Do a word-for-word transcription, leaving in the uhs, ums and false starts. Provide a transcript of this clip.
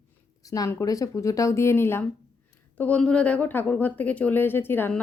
স্নান করে এসে পুজোটাও দিয়ে নিলাম। তো বন্ধুরা দেখো, ঠাকুর ঘর থেকে চলে এসেছি রান্না।